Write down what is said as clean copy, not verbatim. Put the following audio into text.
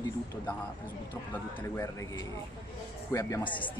Di tutto, preso purtroppo da tutte le guerre cui abbiamo assistito.